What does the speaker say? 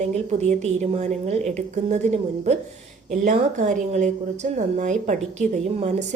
അല്ലെങ്കിൽ പുതിയ തീരുമാനങ്ങൾ എടുക്കുന്നതിന് മുൻപ് എല്ലാ കാര്യങ്ങളെക്കുറിച്ചും നന്നായി പഠിക്കുകയും.